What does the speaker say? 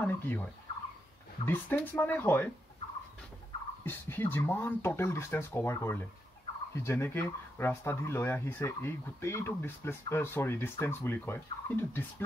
মানে কি হয়? ডিষ্টেঞ্চ মানে হয় সি যিমান total distance cover কৰিলে, সি যেনেকে ৰাস্তা দি লৈ আহিছে, এই গোটেইটোক ডিছপ্লেচ, চৰি, ডিষ্টেঞ্চ বুলি কয়। কিন্তু।